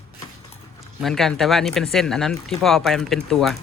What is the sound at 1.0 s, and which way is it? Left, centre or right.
Speech, centre.